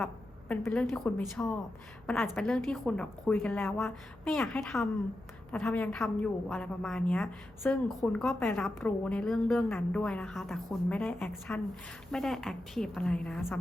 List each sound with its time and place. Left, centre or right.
0.0 s a woman's voice: centre